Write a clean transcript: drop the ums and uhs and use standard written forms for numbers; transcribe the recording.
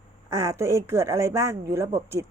ตัวเองเกิดอะไรบ้างอยู่ระบบจิต